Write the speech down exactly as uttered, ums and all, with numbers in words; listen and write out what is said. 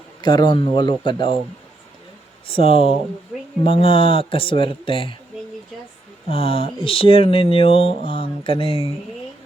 Karon walo ka daog. So mga kaswerte, uh, i-share ninyo ang kaning.